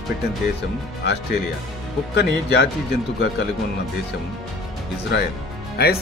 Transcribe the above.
పెట్టిన దేశం ఆస్ట్రేలియా. కుక్కని జాతీయ జంతువుగా కలిగి ఉన్న దేశం ఇజ్రాయెల్.